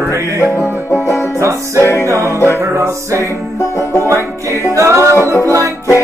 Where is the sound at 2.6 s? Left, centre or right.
Right.